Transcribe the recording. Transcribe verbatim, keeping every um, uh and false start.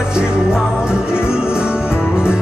You wanna do.